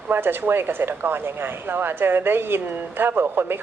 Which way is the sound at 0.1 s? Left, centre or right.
Right.